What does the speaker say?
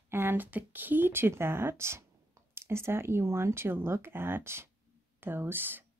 And the key to that is that you want to look at those